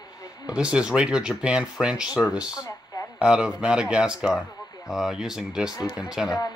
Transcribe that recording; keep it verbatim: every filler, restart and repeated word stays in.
This is Radio Japan French service out of Madagascar, uh, using this loop antenna.